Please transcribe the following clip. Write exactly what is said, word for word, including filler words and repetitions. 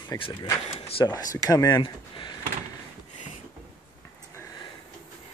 Thanks, Edra. So as we come in,